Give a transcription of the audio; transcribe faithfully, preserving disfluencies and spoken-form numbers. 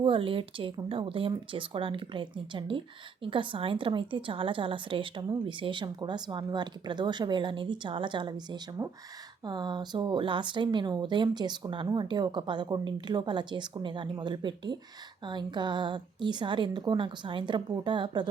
Late చేయకుండా ఉదయం చేసుకోవడానికి ప్రయత్నించండి. ఇంకా సాయంత్రం అయితే చాలా చాలా శ్రేష్టము, విశేషం కూడా. స్వామివారికి ప్రదోష వేళ అనేది చాలా చాలా విశేషము. So last time నేను ఉదయం చేసుకున్నాను, అంటే ఒక పదకొండింటిలోపు అలా చేసుకునేదాన్ని మొదలుపెట్టి. ఇంకా ఈసారి ఎందుకో నాకు సాయంత్రం పూట ప్రదో.